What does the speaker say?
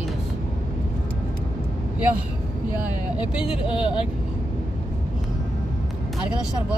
Ya. Epeydir arkadaşlar bu.